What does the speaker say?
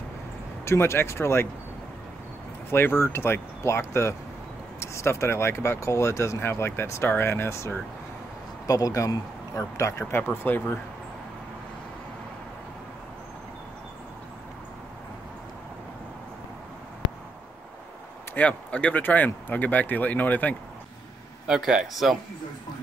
Too much extra like flavor to like block the stuff that I like about cola. It doesn't have like that star anise or bubblegum or Dr. Pepper flavor. Yeah, I'll give it a try and I'll get back to you, let you know what I think. Okay, so